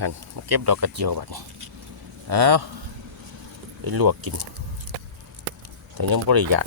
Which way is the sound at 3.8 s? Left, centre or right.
Right.